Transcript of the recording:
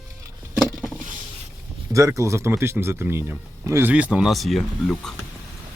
Дзеркало з автоматичним затемнінням. Ну і, звісно, у нас є люк.